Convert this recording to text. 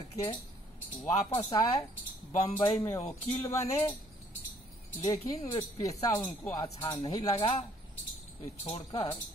के वापस आए, बम्बई में वकील बने, लेकिन वे पेशा उनको अच्छा नहीं लगा, वे छोड़कर।